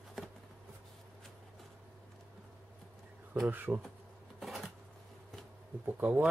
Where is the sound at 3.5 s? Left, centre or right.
Right.